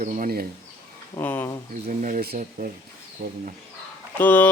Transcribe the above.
মানি নাই। ও। এই জন্য এসব আর করবো না। তো।